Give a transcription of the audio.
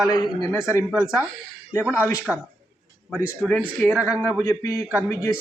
NSR ఇంపల్సా లేకుంటే ఆవిష్కార? మరి స్టూడెంట్స్కి ఏ రకంగా చెప్పి కన్విన్స్ చేసి.